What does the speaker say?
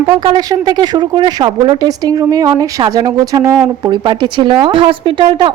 Sample collection থেকে শুরু করে সবগুলো টেস্টিং রুমে অনেক সাজানো গোছানো পরিপাটি ছিল। হসপিটালটা।